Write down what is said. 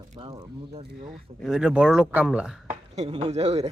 এটা বড় লোক কামলা।